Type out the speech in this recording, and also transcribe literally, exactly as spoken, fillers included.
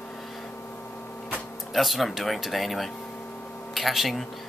That's what I'm doing today anyway. Caching.